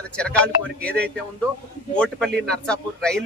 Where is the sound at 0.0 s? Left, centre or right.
Centre.